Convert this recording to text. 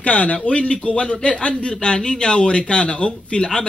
Kaana, o inni ko wano ɗe anndirɗaa ni ñaawoore kaana on, fil amal.